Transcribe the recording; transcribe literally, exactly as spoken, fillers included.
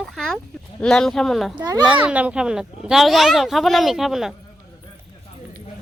না, আমি খাবো না, না না, আমি খাবো না। যাও যাও যাও, খাবো না, আমি খাবো না।